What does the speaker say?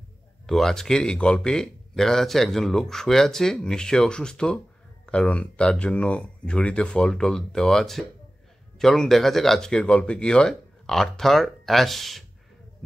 তো আজকের এই গল্পে দেখা যাচ্ছে একজন লোক শুয়ে আছে, নিশ্চয় অসুস্থ, কারণ তার জন্য ঝুড়িতে ফল টল দেওয়া আছে। চলুন দেখা যাক আজকের গল্পে কি হয়। Arthur Ashe.